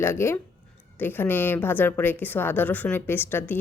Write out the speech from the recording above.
লাগে। তো এখানে ভাজার পরে কিছু আদা রসুনের পেস্টটা দিয়ে।